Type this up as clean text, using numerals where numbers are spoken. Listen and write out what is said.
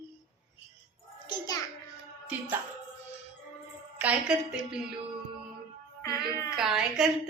तिता. काय करते पिल्लू? पिल्लू काय करते?